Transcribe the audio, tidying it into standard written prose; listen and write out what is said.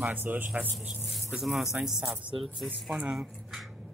مزه‌اش هستش. بذار من مثلا این سبزه رو تست کنم.